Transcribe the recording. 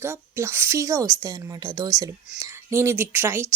ప్లఫీగా వస్తాయి అన్నమాట దోశలు. నేను ఇది ట్రై.